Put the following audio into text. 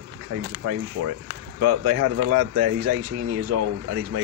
Came to fame for it. But they had a lad there, he's 18 years old, and he's made